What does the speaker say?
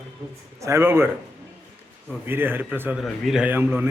సాయిబాబు గారు, వీరే హరిప్రసాదరావు, వీరి హయాంలోనే.